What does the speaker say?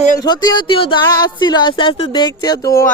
সত্যি সত্যি ও দাঁড়া আসছিল, আস্তে আস্তে দেখছে তো।